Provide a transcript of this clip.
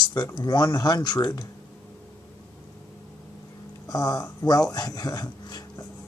That 100, well,